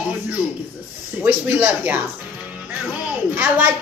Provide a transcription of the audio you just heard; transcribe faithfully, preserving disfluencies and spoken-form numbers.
Wish me luck, y'all. I like.